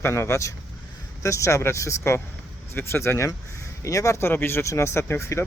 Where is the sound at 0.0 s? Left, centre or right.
Left.